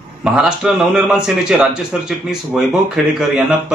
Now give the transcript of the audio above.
महाराष्ट्र नवनिर्माण सेनेचे राज्य सरचिटणीस वैभव खेडेकर यांना.